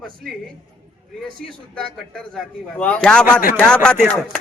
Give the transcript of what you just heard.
बसली, प्रेयसी सुद्धा कट्टर जातीवादी। क्या बात है, क्या बात है सर।